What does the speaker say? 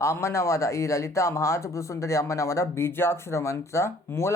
ಅಮ್ಮನವರ, ಈ ಲಲಿತಾ ಮಹಾತ್ರಿಪುರ ಸುಂದರಿ ಅಮ್ಮನವರ ಬೀಜಾಕ್ಷರ ಮಂತ್ರ ಮೂಲ.